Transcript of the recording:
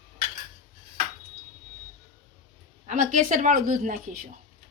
આમાં કેસરવાળું દૂધ નાખીશું.